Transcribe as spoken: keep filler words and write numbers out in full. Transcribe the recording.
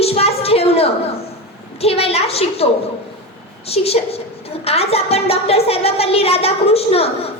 विश्वास ठेवणं ठेवायला शिकतो. शिक्षण. आज आपण डॉक्टर सर्वपल्ली राधाकृष्ण.